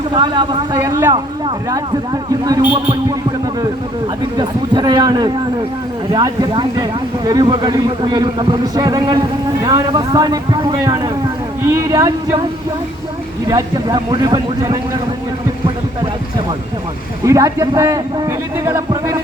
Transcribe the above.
കാലാവസ്ഥയല്ല രാജ്യത്ത് ഇന്ന് രൂപപ്പെട്ടിരിക്കുന്നത്. അതിന്റെ സൂചനയാണ് രാജ്യത്തിന്റെ തെരുവുകളിൽ ഉയരുന്ന പ്രതിഷേധങ്ങൾ. ഞാൻ അവസാനിപ്പിക്കുകയാണ്. ഈ രാജ്യം, ഈ രാജ്യത്തെ മുഴുവൻ ജനങ്ങളും കെട്ടിപ്പടുത്ത രാജ്യമാണ്. ഈ രാജ്യത്തെ ദലിതുകളെ.